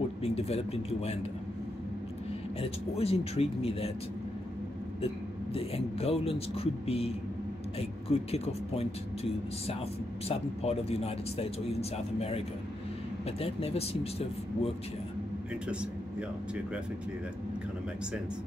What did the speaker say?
Being developed in Luanda. And it's always intrigued me that the Angolans could be a good kickoff point to the southern part of the United States or even South America. But that never seems to have worked here. Interesting. Yeah, geographically that kind of makes sense.